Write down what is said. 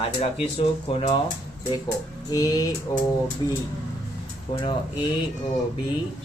આજે લખીશું ખૂણો, દેખો, AOB, ખૂણો AOB.